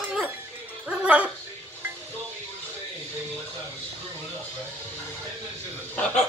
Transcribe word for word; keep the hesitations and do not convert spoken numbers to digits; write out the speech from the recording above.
Told me he wouldn't say anything unless I was screwing up, right? Ten minutes in the